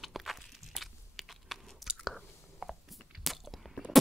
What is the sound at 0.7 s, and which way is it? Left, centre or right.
Biting, centre.